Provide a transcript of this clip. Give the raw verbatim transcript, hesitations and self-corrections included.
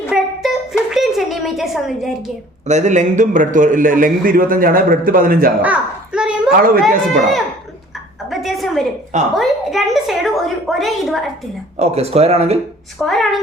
Breadth fifteen centimetres എന്ന് വിചാരിക്കുക. അതായത് ലെങ്തും ബ്രെഡ്ത്തും, ലെങ്ത് ഇരുപത്തഞ്ചാണ്, ബ്രെഡ്ത്ത് പതിനഞ്ചാകാം. ആ, എന്ന് പറയുമ്പോൾ അളവ് വ്യത്യാസപ്പെടാം. വേറെ വ്യത്യാസം വരും. ആ. ഒരു രണ്ട് സൈഡും ഒരു ഒരേ ഇത് വരത്തില്ല. ഓക്കെ, സ്ക്വയർ ആണെങ്കിൽ? സ്ക്വയർ.